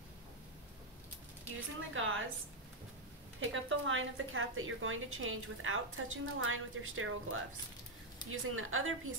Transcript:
Using the gauze, pick up the line of the cap that you're going to change without touching the line with your sterile gloves. Using the other piece